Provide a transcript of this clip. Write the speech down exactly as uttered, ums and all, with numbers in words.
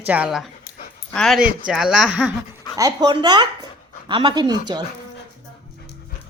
জ্বালা, আরে জ্বালা। এই ফোন রাখ, আমাকে নিয়ে চল।